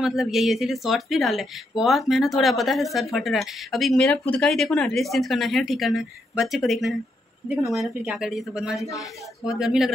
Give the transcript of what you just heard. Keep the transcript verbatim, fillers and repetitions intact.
मतलब यही है, इसीलिए शॉर्ट्स भी डाल रहे हैं। बहुत मेहनत हो रहा है, पता है सर फट रहा है। अभी मेरा खुद का ही देखो ना, ड्रेस चेंज करना है, ठीक करना है, बच्चे को देखना है। देखो ना हमारा फिर क्या कर रही है सब बदमाशी। बहुत गर्मी लग रहा।